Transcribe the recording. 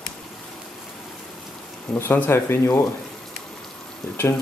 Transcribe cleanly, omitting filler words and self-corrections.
我们酸菜肥牛也蒸。